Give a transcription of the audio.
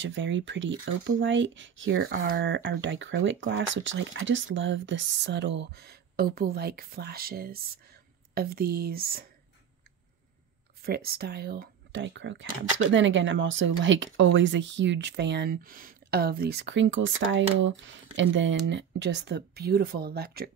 A very pretty opalite. Here are our dichroic glass, which like I just love the subtle opal-like flashes of these frit style dichro cabs. But then again, I'm also like always a huge fan of these crinkle style, and then just the beautiful electric